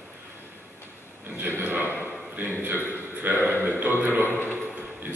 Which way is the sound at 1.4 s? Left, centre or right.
Right.